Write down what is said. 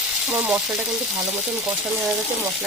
আমার মশলাটা কিন্তু ভালো মতন কষানো হয়ে গেছে। মশলা।